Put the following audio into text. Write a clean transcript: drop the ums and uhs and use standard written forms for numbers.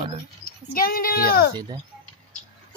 Jangan dulu. Iya, sudah.